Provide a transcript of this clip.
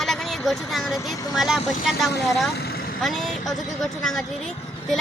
मला का एक गोष्ट सांगणार होती, तुम्हाला बसस्टँड दाखवणार आहोत. आणि अजून एक गोष्ट सांगायची.